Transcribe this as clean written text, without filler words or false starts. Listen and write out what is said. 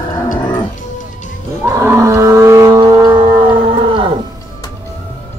(no speech)